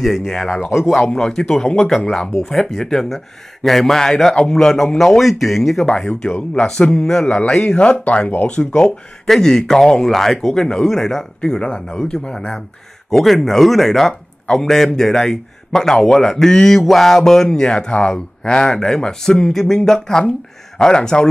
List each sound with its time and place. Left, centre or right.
0.0 s a man's voice: centre
5.9 s a man's voice: centre